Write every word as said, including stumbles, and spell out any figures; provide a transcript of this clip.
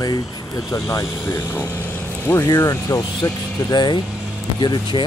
It's a nice vehicle. We're here until six today. You get a chance.